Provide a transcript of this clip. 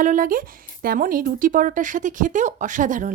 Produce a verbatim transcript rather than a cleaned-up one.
লাগে, তেমনই রুটি পরোটার সাথে খেতেও অসাধারণ।